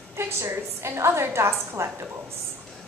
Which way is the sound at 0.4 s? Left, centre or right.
Right.